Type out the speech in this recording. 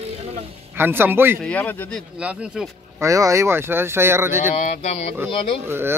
Handsome boy. سيارة جديد لازم شوف. أيوه، سيارة جديد. يا ده ما في معلوم.